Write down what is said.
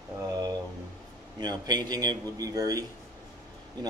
You know, painting it would be very, you know,